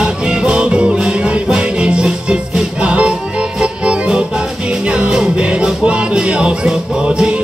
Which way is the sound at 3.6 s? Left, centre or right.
Right.